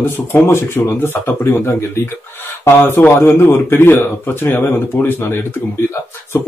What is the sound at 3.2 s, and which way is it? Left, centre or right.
Speech, left.